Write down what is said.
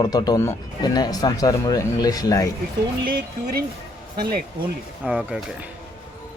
പുറത്തോട്ട് വന്നു. പിന്നെ സംസാരം മുഴുവൻ ഇംഗ്ലീഷിലായി. It's only curing sunlight only. Okay.